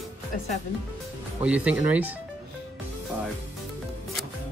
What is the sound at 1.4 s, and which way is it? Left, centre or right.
Speech, centre.